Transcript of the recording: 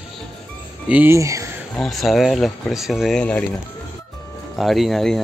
Y vamos a ver los precios de la harina. Harina, harina,